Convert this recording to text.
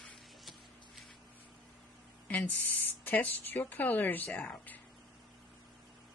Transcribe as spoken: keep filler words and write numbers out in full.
And test your colors out.